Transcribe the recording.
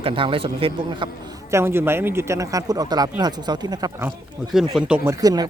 กันทางไลฟ์สดในเฟซบุ๊กนะครับแจ้งวันหยุดไหมไม่หยุดจันทร์อังคารพุธออกตลาดพฤหัสศุกร์เสาร์อาทิตย์นะครับเอาเมื่อคืนฝนตกเมื่อคืนนะครับ